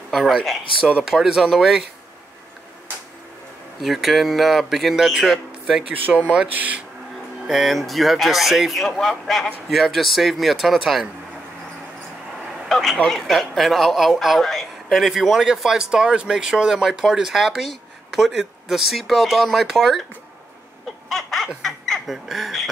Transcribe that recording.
All right. Okay. So the part is on the way. You can begin that trip. Thank you so much. And you have just saved. You're welcome. You have just saved me a ton of time. Okay. Okay, and I'll and if you want to get 5 stars, make sure that my part is happy. Put the seatbelt on my part.